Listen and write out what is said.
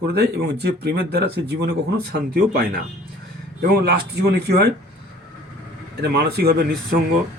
করে দেয় এবং যে প্রেমের দ্বারা সে জীবনে কখনো শান্তিও পায় না। এবং লাস্ট জীবনে কী হয়? এটা মানসিকভাবে নিঃসঙ্গ।